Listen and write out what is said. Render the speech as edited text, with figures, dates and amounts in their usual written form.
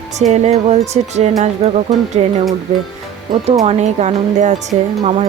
ছেলে বলছে ট্রেন আসবে কখন, ট্রেনে উঠবে। ও তো অনেক আনন্দে আছে মামার।